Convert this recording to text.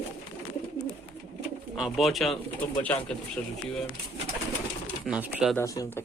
A bocian, tą bociankę to przerzuciłem. Na sprzedaż ją tak.